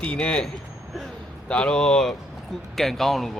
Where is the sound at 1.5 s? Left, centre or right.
Centre.